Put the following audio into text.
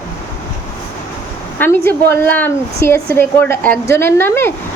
আমি যে বললাম সিএস রেকর্ড একজনের নামে।